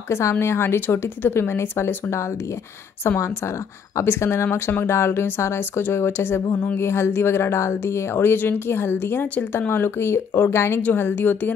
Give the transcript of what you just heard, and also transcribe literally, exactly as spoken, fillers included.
आपके सामने हांडी छोटी थी तो फिर मैंने इस वाले इसमें डाल दी है सामान सारा। अब इसके अंदर नमक शमक डाल रही हूँ सारा, इसको जो है वो अच्छे से भूनूंगी। हल्दी वगैरह डाल दी है। और ये जो इनकी हल्दी है ना चिल्तन वालों की, ऑर्गेनिक जो हल्दी होती है।